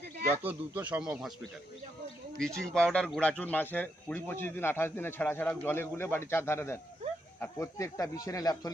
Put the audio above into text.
যত দ্রুত সম্ভব hospital. Bleaching powder, গুঁড়াচুন মাসে 20-25 দিন 28 দিনে ছাড়া ছাড়া জলে গুলে বাড়ি চার ধারে দেন। আর প্রত্যেকটা বিছানে ল্যাপথলি।